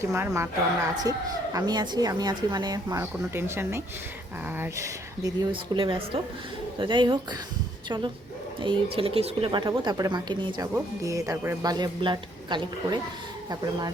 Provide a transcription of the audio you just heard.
মার তো আমরা আছি, আমি আছি মানে মার কোনো টেনশন নেই। আর দিদিও স্কুলে ব্যস্ত। তো যাই হোক, চলো এই ছেলেকে স্কুলে পাঠাবো, তারপরে মাকে নিয়ে যাব, গিয়ে তারপরে ব্লাড কালেক্ট করে তারপরে মার।